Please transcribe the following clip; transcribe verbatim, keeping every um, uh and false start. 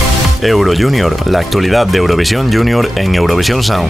Euro Junior, la actualidad de Eurovisión Junior en Eurovisión Sound.